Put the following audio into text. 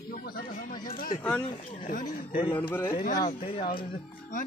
अनि फेरि आउँदैछ।